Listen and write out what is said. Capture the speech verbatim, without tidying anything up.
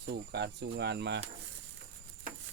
สู้การสู้งานมา